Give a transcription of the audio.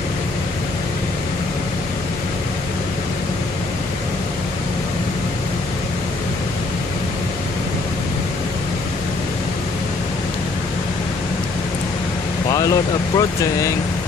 Pilot approaching.